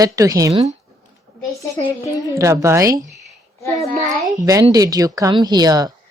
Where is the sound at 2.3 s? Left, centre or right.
Centre.